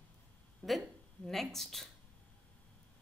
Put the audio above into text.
Then next.